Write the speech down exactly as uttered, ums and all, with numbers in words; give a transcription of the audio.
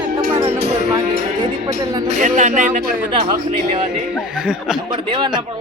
તમારો નંબર માંગે છે, જયદીપ પટેલના નંબર. દેતા નહીં, નકર બધા હક નહીં લેવા દે. નંબર દેવાના પણ.